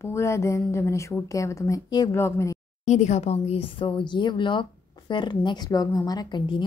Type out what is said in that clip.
पूरा दिन जो मैंने शूट किया है वो तो मैं एक व्लॉग में नहीं दिखा पाऊँगी। सो ये व्लॉग फिर नेक्स्ट व्लॉग में हमारा कंटिन्यू।